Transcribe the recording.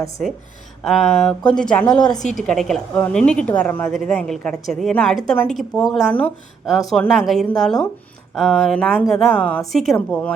Bus. கொஞ்சம் ஜன்னலோர சீட்டு கிடைக்கல, நின்றுக்கிட்டு வர்ற மாதிரி தான் எங்களுக்கு கிடச்சது. ஏன்னா அடுத்த வண்டிக்கு போகலான்னு சொன்னாங்க. இருந்தாலும் நாங்கள் தான் சீக்கிரம் போவோம்.